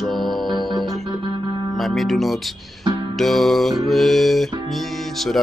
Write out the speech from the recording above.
So my middle note, do, re, mi. So